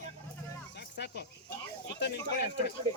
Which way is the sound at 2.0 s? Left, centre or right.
Left.